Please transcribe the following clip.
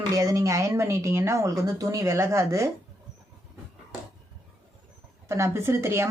முடியாது. நீங்கள் அயன் பண்ணிட்டீங்கன்னா உங்களுக்கு வந்து துணி விலகாது. இப்போ நான் பிசுறு தெரியாமல்.